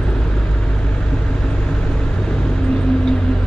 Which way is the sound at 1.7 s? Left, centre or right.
Centre.